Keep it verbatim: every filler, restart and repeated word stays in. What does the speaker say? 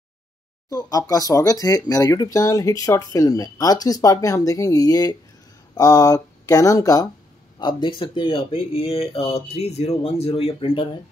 तो आपका स्वागत है मेरा YouTube channel hit shot film में। आज के इस पार्ट में हम देखेंगे ये कैनन का, आप देख सकते हो यहाँ पे ये three zero one zero ये प्रिंटर है।